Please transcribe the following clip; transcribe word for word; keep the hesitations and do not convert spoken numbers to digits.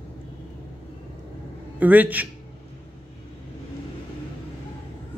Which.